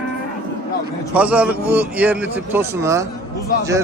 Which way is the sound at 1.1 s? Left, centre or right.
Centre.